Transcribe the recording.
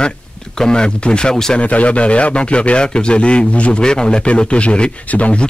Comme vous pouvez le faire aussi à l'intérieur d'un REER. Donc, le REER que vous allez vous ouvrir, on l'appelle autogéré. C'est donc vous